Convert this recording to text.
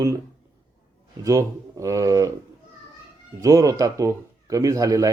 जो जोर होता तो कमी झालेला आहे.